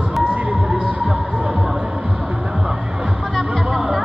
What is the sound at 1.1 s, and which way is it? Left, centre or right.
Music, right.